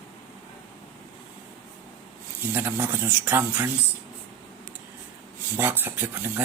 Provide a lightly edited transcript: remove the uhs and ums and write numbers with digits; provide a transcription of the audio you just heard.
இந்த நம்பர் கொஞ்சம் strong friends. Box apply பண்ணுங்கள்.